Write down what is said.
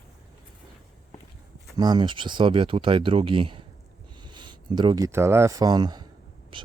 Mam już przy sobie tutaj drugi telefon.